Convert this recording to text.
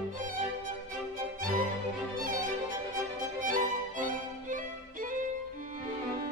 (no speech)